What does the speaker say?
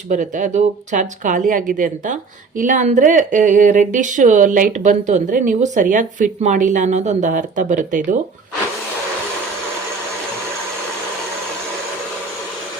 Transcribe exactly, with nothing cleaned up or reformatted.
ಬರುತ್ತೆ, ಅದು ಚಾರ್ಜ್ ಖಾಲಿ ಆಗಿದೆ ಅಂತ. ಇಲ್ಲ ಅಂದರೆ ರೆಡ್ಡಿಶ್ ಲೈಟ್ ಬಂತು ಅಂದರೆ ನೀವು ಸರಿಯಾಗಿ ಫಿಟ್ ಮಾಡಿಲ್ಲ ಅನ್ನೋದೊಂದು ಅರ್ಥ ಬರುತ್ತೆ ಇದು.